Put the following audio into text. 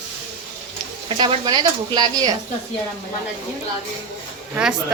ફટાફટ બનાવી તો ભૂખ લાગી હે. મસ્ત શિયાળામાં મજા આવે. હા.